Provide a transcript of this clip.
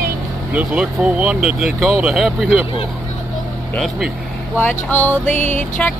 Just look for one that they call the Happy Hippo. That's me. Watch all the truck.